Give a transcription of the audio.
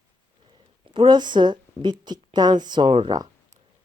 Burası bittikten sonra.